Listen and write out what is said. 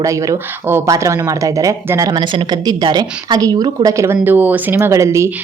ಇವರು ಪಾತ್ರವನ್ನು ಮಾಡ್ತಾ ಇದ್ದಾರೆ, ಜನರ ಮನಸ್ಸನ್ನು ಕದ್ದಿದ್ದಾರೆ. ಹಾಗೆ ಇವರು ಕೂಡ ಕೆಲವೊಂದು ಸಿನಿಮಾಗಳಲ್ಲಿ.